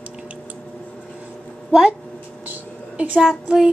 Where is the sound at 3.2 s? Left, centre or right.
Centre.